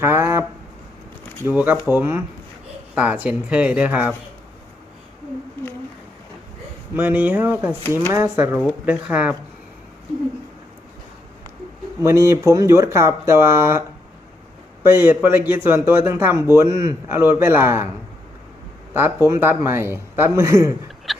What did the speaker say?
ครับ อยู่กับผม ตาเช่นเคยเด้อครับ มื้อนี้เฮาก็สิมาสรุปเด้อครับ มื้อนี้ผมหยุดครับ แต่ว่า ไปเฮ็ดภารกิจส่วนตัว ถึงทำบุญ เอารถไปล้าง ตัดผมตัดใหม่ ตัดมือ